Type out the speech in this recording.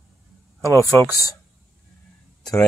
Hello folks. Today